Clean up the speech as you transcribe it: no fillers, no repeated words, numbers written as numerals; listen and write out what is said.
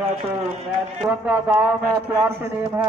तो मैच का गांव में प्यार से नेम है।